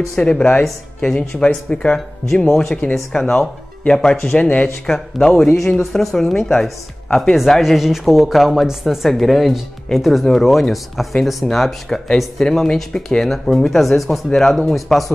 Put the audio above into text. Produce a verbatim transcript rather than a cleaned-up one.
Cerebrais, que a gente vai explicar de monte aqui nesse canal, e a parte genética da origem dos transtornos mentais. Apesar de a gente colocar uma distância grande entre os neurônios, a fenda sináptica é extremamente pequena, por muitas vezes considerado um espaço.